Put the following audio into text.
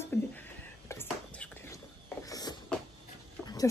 Господи, прости, будешь грешна.